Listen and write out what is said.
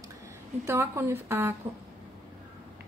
Então, a